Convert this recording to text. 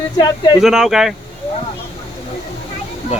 तुझं नाव काय? बर.